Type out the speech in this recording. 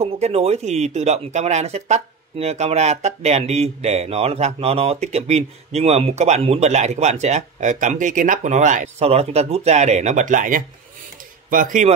Không có kết nối thì tự động camera nó sẽ tắt, camera tắt đèn đi để nó làm sao nó tiết kiệm pin. Nhưng mà các bạn muốn bật lại thì các bạn sẽ cắm cái nắp của nó lại, sau đó chúng ta rút ra để nó bật lại nhé. Và khi mà